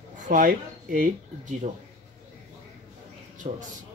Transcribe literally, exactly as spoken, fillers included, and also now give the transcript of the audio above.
Five eight zero source.